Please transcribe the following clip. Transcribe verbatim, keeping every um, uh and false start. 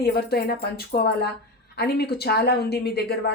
ఎవరితో అయినా పంచుకోవాలా అని మీకు చాలా ఉంది. మీ దగ్గర.